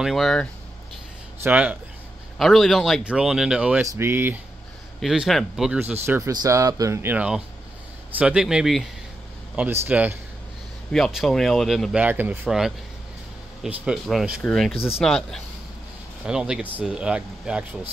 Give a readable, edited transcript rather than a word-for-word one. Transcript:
Anywhere. So I really don't like drilling into OSB. It always kind of boogers the surface up, and you know. So I think maybe I'll just maybe I'll toenail it in the back and the front. Just run a screw in, because it's not, I don't think it's the actual